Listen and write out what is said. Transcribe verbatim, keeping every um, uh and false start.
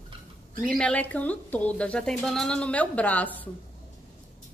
Me melecando toda, já tem banana no meu braço.